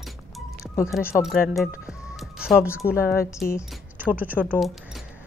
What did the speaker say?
ওইখানে সব ব্র্যান্ডেড শপসগুলো আর কি ছোট ছোট।